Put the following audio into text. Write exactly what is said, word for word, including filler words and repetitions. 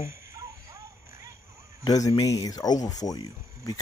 Doesn't mean it's over for you.